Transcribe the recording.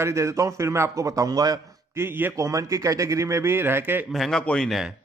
दे देता हूँ, फिर मैं आपको बताऊंगा कि ये कॉमन की कैटेगरी में भी रह के महंगा कॉइन है।